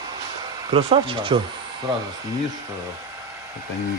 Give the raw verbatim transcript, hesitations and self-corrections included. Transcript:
Красавчик, Да. что? Сразу сними, что это не.